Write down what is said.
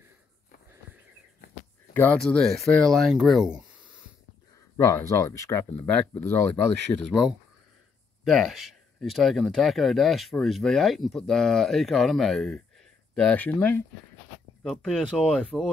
Guards are there. Fairlane grill. Right, there's all heap of scrap in the back, but there's all heap of other shit as well. Dash. He's taken the taco dash for his V8 and put the Economo dash in there. Got PSI for